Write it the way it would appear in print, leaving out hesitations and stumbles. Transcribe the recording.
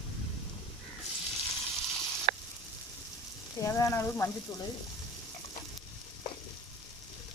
தேவையான அளவு மஞ்சத்தூள்.